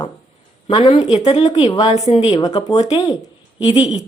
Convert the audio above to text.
మనం ఇతరులకు ఇవ్వాల్సింది ఇవ్వకపోతే ఇది.